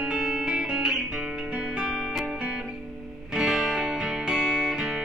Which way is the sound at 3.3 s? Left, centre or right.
Centre.